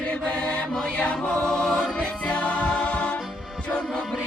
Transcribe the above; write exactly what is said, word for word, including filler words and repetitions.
Живе моя горлиця, чорнобривця.